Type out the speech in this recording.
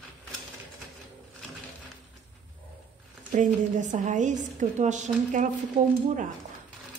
Prendendo essa raiz, que eu tô achando que ela ficou um buraco.